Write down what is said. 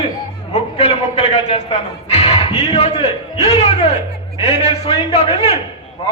ముక్కలు ముక్కలుగా చేస్తాను. ఈ రోజే నేనే స్వయంగా వెళ్ళి.